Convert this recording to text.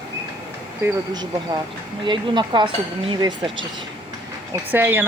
Пива дуже багато. Ну, я йду на касу, бо мені вистачить. Оце я.